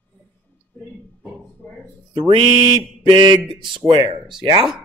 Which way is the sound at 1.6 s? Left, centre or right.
Left.